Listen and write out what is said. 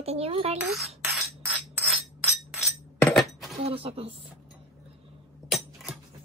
Natin yung garlic. Ayan na siya, guys.